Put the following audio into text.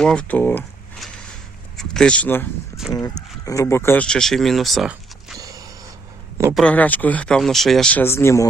То фактично, грубо кажучи, ще й в мінусах. Ну, про гречку, певно, що я ще зніму.